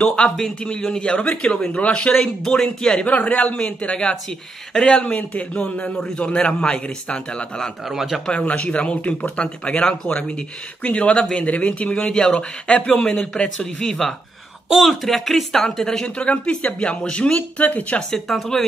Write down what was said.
A 20 milioni di euro. Perché lo vendo? Lo lascerei volentieri, però realmente, ragazzi, realmente non ritornerà mai Cristante all'Atalanta. La Roma ha già pagato una cifra molto importante, pagherà ancora, quindi lo vado a vendere. 20 milioni di euro è più o meno il prezzo di FIFA. Oltre a Cristante, tra i centrocampisti abbiamo Schmidt che ha 72.